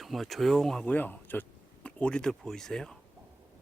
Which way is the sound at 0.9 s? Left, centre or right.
Left.